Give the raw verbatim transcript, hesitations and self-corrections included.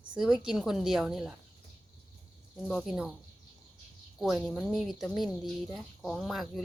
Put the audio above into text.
ซื้อไว้กินคนเดียวนี่แหละ เห็นบ่พี่น้อง กล้วยนี่มันมีวิตามินดีเด้ของมากอยู่.